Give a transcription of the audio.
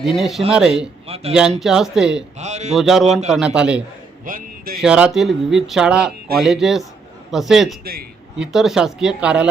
दिनेश शिनारे यांच्या हस्ते ध्वजारोहण करण्यात आले. शहरातील विविध शाळा, कॉलेजेस तसेच इतर शासकीय कार्यालय.